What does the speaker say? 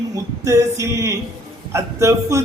முத்தசில் அத்தஃபு.